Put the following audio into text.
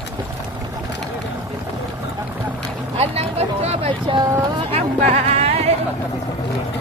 Anang baco-baco, ambai.